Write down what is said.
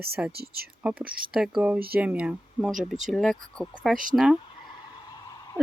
Sadzić. Oprócz tego ziemia może być lekko kwaśna.